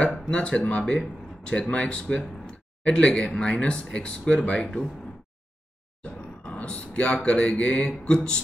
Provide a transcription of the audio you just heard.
ના છેદમાં બે છેદમાં એક્સ સ્ક્વેર, એટલે કે minus x square by two. क्या करेंगे? कुछ।